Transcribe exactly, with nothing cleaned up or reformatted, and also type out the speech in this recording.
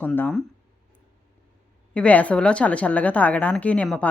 కుందాం. ఈ వేసవిలో చల్ల చల్లగా తాగడానికి నిమ్మ.